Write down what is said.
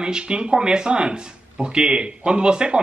Quem começa antes. Porque quando você